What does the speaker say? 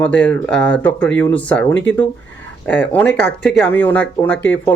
আমাদের doctor Yunus sir, উনি কিন্তু অনেক আগ থেকে আমি ওনাকে ফলো।